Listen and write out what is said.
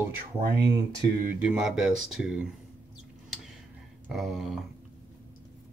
Trying to do my best to